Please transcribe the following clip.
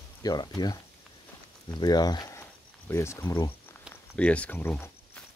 Get on up here. VR, VS Commodore, VS Commodore.